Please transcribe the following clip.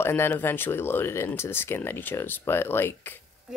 And then eventually load it into the skin that he chose. But like,